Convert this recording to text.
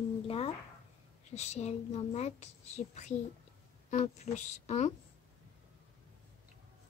Là, je suis allée dans maths, j'ai pris 1 plus 1.